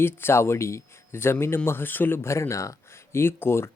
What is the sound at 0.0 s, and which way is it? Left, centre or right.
Speech, left.